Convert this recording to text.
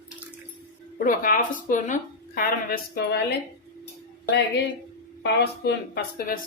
ఇప్పుడు ఒక half spoon కారం వేసుకోవాలి. అలాగే పావు స్పూన్ పసుపు.